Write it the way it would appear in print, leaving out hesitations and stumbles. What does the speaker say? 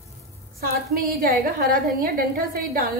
साथ में ये जाएगा हरा धनिया, डंठल सहित डालना।